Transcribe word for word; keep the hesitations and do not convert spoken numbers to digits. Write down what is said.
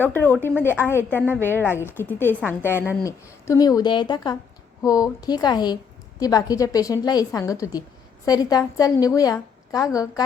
Doctor ओटीमध्ये आहेत, त्यांना वेळ लागेल, किती ते सांगता येणार नाही. तुम्ही उद्या येता का? हो, ठीक आहे. ती बाकीच्या पेशंटलाही सांगत होती. सरिता, चल निघूया. का गं, काय?